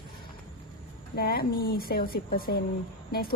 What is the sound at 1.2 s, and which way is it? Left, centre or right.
A woman's voice, left.